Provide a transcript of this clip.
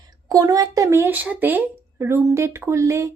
কোনো একটা মেয়ের সাথে রুম ডেট করলে।